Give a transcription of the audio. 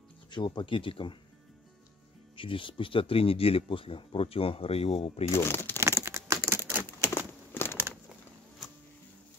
С пчелопакетиком спустя 3 недели после противороевого приема.